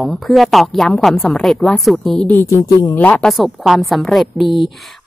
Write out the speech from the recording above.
เพื่อตอกย้ำความสำเร็จว่าสูตรนี้ดีจริงๆและประสบความสำเร็จดี